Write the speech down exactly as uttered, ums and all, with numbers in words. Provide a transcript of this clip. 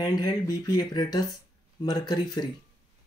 Handheld B P apparatus, mercury free.